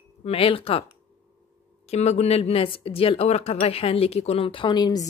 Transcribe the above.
معلقه كما قلنا البنات ديال أوراق الريحان اللي كيكونوا مطحونين مزيان.